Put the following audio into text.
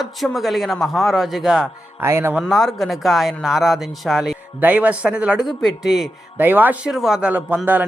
రాజ్యము కలిగిన మహారాజుగా ఆయన ఉన్నారు కనుక ఆయనను ఆరాధించాలి. దైవ సన్నిధులు అడుగుపెట్టి దైవాశీర్వాదాలు పొందాలని.